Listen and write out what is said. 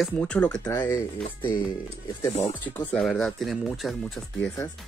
Es mucho lo que trae este box, chicos. La verdad, tiene muchas, muchas piezas.